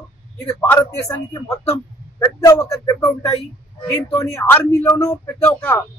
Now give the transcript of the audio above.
ఇది భారతదేశానికి మొత్తం పెద్ద ఒక దెబ్బ ఉంటాయి. దీంతో ఆర్మీలోనూ పెద్ద ఒక